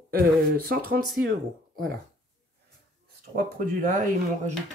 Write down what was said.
136 €. Voilà. Ces trois produits-là, ils m'ont rajouté.